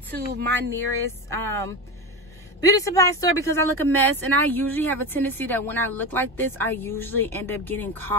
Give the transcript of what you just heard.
To my nearest beauty supply store because I look a mess, and I usually have a tendency that when I look like this, I usually end up getting caught.